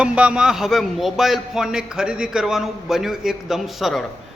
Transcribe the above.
ઘોઘંબામાં હવે મોબાઈલ ફોનની ખરીદી કરવાનું બન્યું એકદમ સરળ.